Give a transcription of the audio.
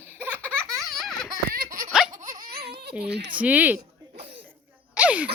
Ecin.